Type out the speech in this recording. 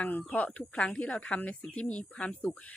เพราะทุกครั้งที่เราทำในสิ่งที่มีความสุข